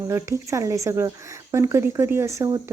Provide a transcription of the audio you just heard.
ठीक चाललं आहे सगळं. पण कधी कधी असं होतं.